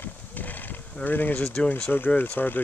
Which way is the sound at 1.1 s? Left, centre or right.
Left.